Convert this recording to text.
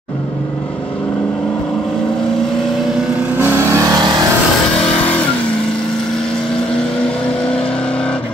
(no speech)